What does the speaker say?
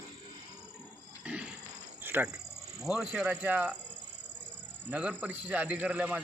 Start. Mohol शहराच्या नगर परिषदेच्या अधिकाऱ्याला माझ्या.